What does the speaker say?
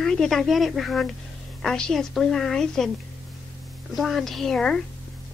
I did. I read it wrong. She has blue eyes and blonde hair.